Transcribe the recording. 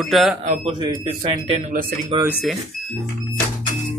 ওটা অবশ্যই fan tan ওগুলো সেটিং করা হয়েছে।